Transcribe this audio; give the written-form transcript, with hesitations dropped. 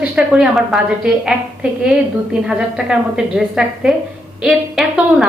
চেষ্টা করি আমার বাজেটে 1 থেকে 2-3 হাজার টাকার মধ্যে ড্রেস রাখতে, এতও না।